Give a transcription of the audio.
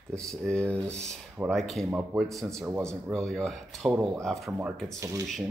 This is what I came up with since there wasn't really a total aftermarket solution.